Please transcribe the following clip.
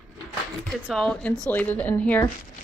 It's all insulated in here.